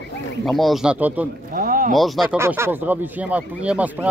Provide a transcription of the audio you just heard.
No można, to można kogoś pozdrowić, nie ma sprawy.